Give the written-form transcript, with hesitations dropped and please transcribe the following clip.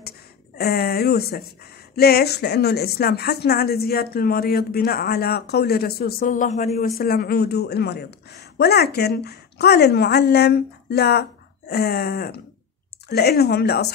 يوسف. ليش؟ لأنه الإسلام حثنا على زيارة المريض بناء على قول الرسول صلى الله عليه وسلم: عودوا المريض. ولكن قال المعلم لإلهم.